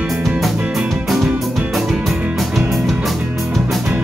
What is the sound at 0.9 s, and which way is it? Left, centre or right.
Music, centre.